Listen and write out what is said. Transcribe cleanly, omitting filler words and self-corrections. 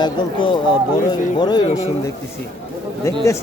একদম তো বড়ই বড়ই রসুন দেখতেছি।